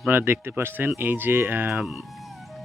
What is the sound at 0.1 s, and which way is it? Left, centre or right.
Speech, right.